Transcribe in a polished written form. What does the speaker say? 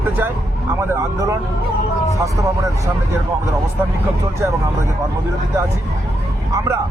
চাই আমাদের আন্দোলন স্বাস্থ্য ভবনের সামনে যেরকম আমাদের অবস্থান বিক্ষোভ চলছে এবং আমরা যে কর্মবিরতিতে আছি, আমরা।